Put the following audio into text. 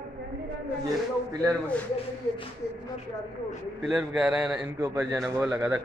ये पिलर वगैरह है ना, इनके ऊपर जो है ना वो लगा था।